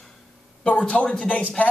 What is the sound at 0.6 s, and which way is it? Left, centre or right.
Speech, left.